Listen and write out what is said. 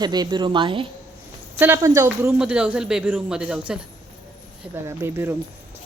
हे baby room आहे. चल, आपण जाऊ, रूममध्ये जाऊ. चल, बेबी रूममध्ये जाऊ, चल. हे बघा बेबी रूम.